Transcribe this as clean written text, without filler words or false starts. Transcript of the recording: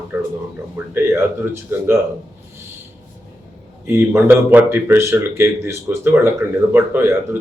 మాట్లాడదాం రమ్మంటే యాదృచ్ఛికంగా ఈ మండల party president cake తీసుకొస్తే వాళ్ళు అక్కడ నిలబడటం.